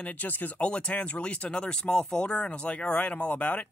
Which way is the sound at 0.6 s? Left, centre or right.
Left.